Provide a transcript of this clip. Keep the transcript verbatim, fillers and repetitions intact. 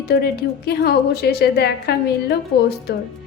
ভিতরে ঢুকে অবশেষে দেখা মিলল পোস্তর।